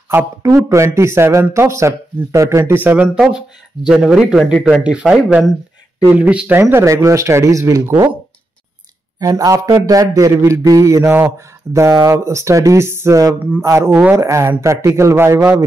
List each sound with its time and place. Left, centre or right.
0.4 s a man's voice: right
2.6 s speech: right
3.2 s a man's voice: centre
6.1 s speech: centre
6.6 s a man's voice: right
9.2 s a man's voice: right